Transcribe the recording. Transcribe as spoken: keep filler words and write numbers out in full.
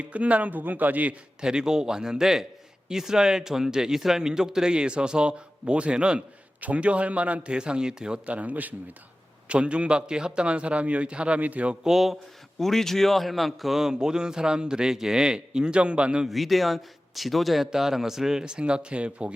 끝나는 부분까지 데리고 왔는데 이스라엘 존재, 이스라엘 민족들에게 있어서 모세는 존경할 만한 대상이 되었다는 것입니다. 존중받기에 합당한 사람이, 사람이 되었고 우리 주여 할 만큼 모든 사람들에게 인정받는 위대한 지도자였다라는 것을 생각해 보게.